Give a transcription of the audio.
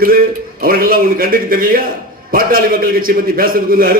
அவர்கள்லாம் ஒண்ணு கண்டுக்கு தெரியலையா? பாட்டாளி மக்கள் கட்சியை பத்தி பேசுறதுக்கு வந்து.